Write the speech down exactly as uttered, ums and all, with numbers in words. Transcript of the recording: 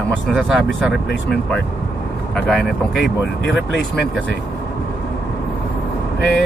Mas nasasabi sa replacement part, kagaya nitong cable, i-replacement kasi. Eh,